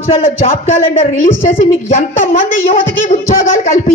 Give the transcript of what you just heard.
సంవత్సరాల్లో job calendar release చేసి మీకు ఎంతమంది యువతకి ఉద్యోగాలు కల్పించారు.